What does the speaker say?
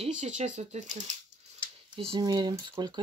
И сейчас вот это измерим, сколько.